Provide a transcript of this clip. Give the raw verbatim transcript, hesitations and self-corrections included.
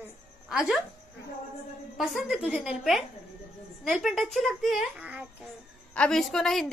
अजून पसंद है तुझे nail paint? Nail paint अच्छी लगती है. अब इसको ना हिंदी.